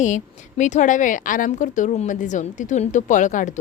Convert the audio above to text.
मी थोडा वेळ आराम करतो रूममध्ये जाऊन. तिथून तो पळ काढतो.